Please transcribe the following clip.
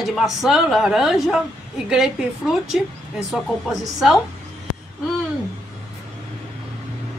De maçã, laranja e grapefruit em sua composição.